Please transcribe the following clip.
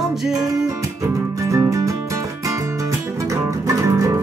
You.